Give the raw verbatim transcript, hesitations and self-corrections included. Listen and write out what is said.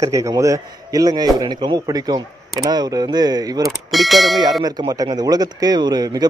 கேட்கும் போது, இல்லைங்க இவர் எனக்கு ரொம்ப பிடிக்கும், ஏன்னா இவர் வந்து இவரை பிடிக்காதவங்க யாருமே இருக்க மாட்டாங்க, அந்த உலகத்துக்கே ஒரு மிக